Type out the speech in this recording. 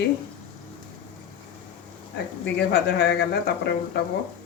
একদিকে ভাজা হয়ে গেলে তারপরে উল্টাবো।